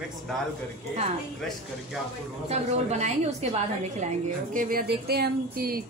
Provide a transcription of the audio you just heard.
Mix डाल करके, हाँ। क्रश करके आपको रोल सब रोल बनाएंगे, उसके बाद हमें खिलाएंगे। ओके भैया, देखते हैं हम कि।